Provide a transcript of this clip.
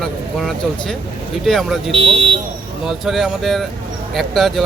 গণনা চলছে, দুইটাই আমরা জিতব। নলছড়ে আমাদের একটা জেলা।